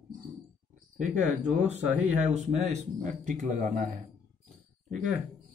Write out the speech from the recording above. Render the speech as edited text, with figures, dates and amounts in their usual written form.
ठीक है, जो सही है उसमें इसमें टिक लगाना है, ठीक है।